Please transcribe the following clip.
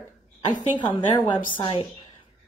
I think on their website,